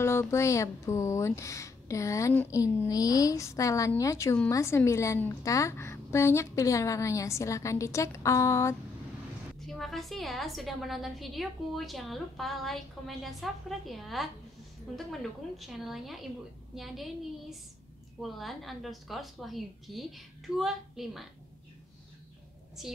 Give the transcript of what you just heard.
Lobo ya bun. Dan ini setelannya cuma 9K, banyak pilihan warnanya, silahkan di check out. Terima kasih ya sudah menonton videoku. Jangan lupa like, comment, dan subscribe ya untuk mendukung channelnya ibunya Denis, Wulan_Wahyudi 25. See.